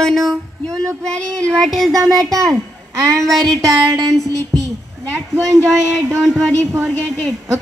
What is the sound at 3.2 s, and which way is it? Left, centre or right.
Speech, centre.